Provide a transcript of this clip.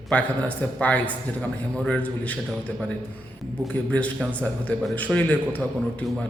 পায়খানা রাস্তায় পাইলস, যেটাকে আমরা হেমোরয়েডস বলি, সেটা হতে পারে, বুকে ব্রেস্ট ক্যান্সার হতে পারে, শরীরের কোথাও কোনো টিউমার।